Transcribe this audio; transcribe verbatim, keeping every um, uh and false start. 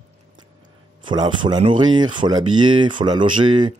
Faut la, faut la nourrir, faut l'habiller, faut la loger.